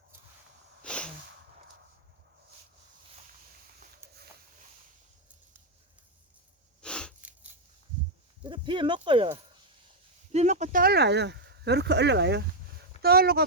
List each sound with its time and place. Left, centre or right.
0.8 s sneeze: centre
6.8 s a sound: centre
8.4 s speech: right